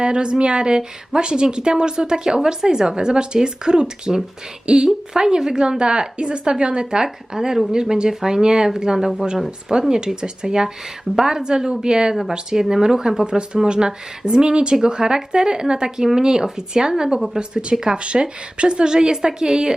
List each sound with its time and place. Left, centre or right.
0.0 s a woman's voice: right
13.2 s speech: right